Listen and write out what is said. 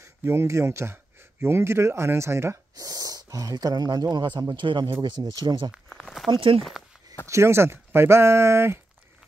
용기 용자, 용기를 아는 산이라. 일단은 나중에 오늘 가서 한번 조회를 한번 해보겠습니다. 지령산. 아무튼 지령산 바이바이.